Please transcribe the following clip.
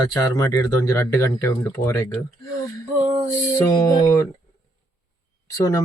ಚಾರ್ಮಾಡಿ ಹಿಡ್ದು ಒಂಜಿ 2 ಗಂಟೆ ಉಂಡು ಪೋರೆಗ್. ಸೊ ನಮ್ಮ.